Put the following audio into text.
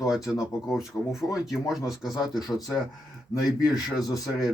Ситуація на Покровському фронті, можна сказати, що це найбільш зосереджена.